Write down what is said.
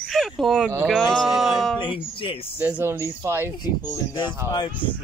Oh, I said I'm playing chess. There's only 5 people in the house. There's 5 people.